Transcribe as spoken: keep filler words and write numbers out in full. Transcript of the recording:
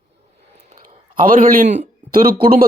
அவர்களின் திருக்குடும்ப.